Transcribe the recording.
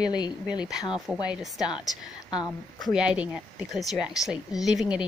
Really, really powerful way to start creating it, because you're actually living it.